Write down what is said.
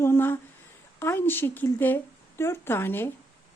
Aynı şekilde 4 tane.